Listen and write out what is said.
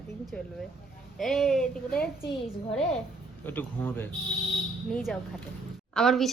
দিন চলবে। এই তুই কোথায় যাচ্ছিস? ঘরে? একটু ঘুমাবে। নিয়ে যাও খাটে। আমার।